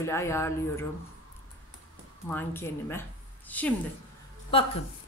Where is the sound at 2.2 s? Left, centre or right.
Centre.